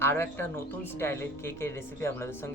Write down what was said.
আরও একটা নতুন স্টাইলের কেকের রেসিপি আপনাদের সঙ্গে।